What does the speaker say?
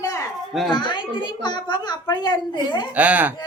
காயத்ரியும் பாப்பாவும் அப்படியே இருந்து. ஆ.